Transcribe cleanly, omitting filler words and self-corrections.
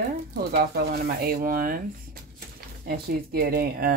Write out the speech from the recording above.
who's also one of my A1s, and she's getting